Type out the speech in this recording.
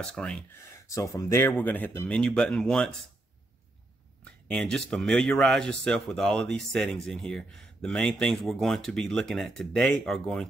Screen. So from there, we're going to hit the menu button once and just familiarize yourself with all of these settings in here. The main things we're going to be looking at today are going